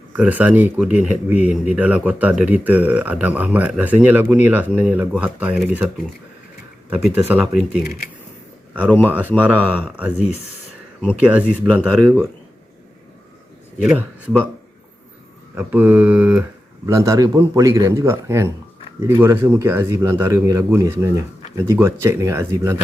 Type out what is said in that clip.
Kersani Kudin Hedwin, Di Dalam Kota Derita, Adam Ahmad. Rasanya lagu ni lah sebenarnya lagu Hatta yang lagi satu, tapi tersalah printing. Aroma Asmara, Aziz. Mungkin Aziz Belantara kot. Yalah, sebab apa, Belantara pun Polygram juga kan. Jadi gua rasa mungkin Aziz Belantara punya lagu ni sebenarnya. Nanti gua check dengan Aziz Belantara.